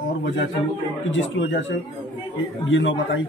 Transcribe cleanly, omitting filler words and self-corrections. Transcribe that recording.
और वजह थी कि जिसकी वजह से ये नौबत आई?